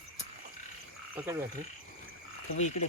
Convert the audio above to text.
पकड बॅटरी. तुम्ही इकडे.